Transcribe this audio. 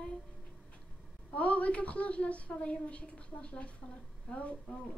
Oh, ik heb glas laten vallen, jongens. Ik heb glas laten vallen. Oh.